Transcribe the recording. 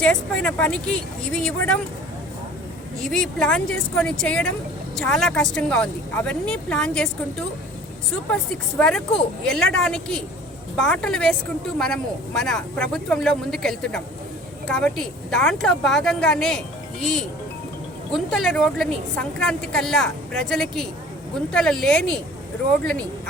చేసిపోయిన పనికి ఇవి ఇవ్వడం, ఇవి ప్లాన్ చేసుకొని చేయడం చాలా కష్టంగా ఉంది. అవన్నీ ప్లాన్ చేసుకుంటూ సూపర్ 6 వరకు వెళ్ళడానికి బాటలు వేసుకుంటూ మనము మన ప్రభుత్వంలో ముందుకెళ్తున్నాం. కాబట్టి దాంట్లో భాగంగానే ఈ గుంతల రోడ్లని సంక్రాంతి కల్లా ప్రజలకి గుంతలు లేని రోడ్లని.